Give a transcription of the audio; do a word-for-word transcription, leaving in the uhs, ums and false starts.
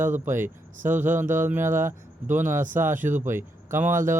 रुपये. सर्वसाधारण दर मिळाला दोन हजार सहाशे रुपये. कमाल दर.